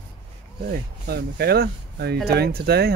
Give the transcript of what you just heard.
Okay, hello Michaela, how are you doing today?